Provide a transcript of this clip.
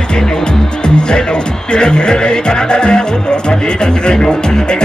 Se nu, se nu, det er.